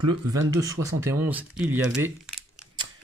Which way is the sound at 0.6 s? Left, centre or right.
Centre.